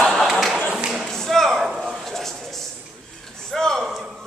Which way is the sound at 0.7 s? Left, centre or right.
Centre.